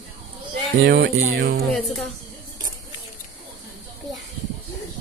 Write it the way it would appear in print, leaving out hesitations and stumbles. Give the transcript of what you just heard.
呦呦。我也知道。不要。